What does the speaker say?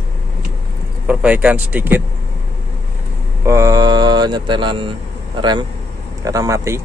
Perbaikan sedikit penyetelan rem karena mati.